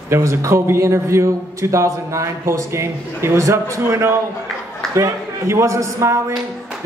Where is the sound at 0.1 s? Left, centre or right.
Right.